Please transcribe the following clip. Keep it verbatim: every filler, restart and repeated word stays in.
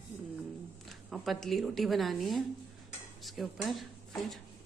और पतली रोटी बनानी है उसके ऊपर फिर।